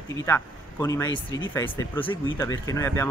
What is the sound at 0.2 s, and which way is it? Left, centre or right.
A man's voice, centre.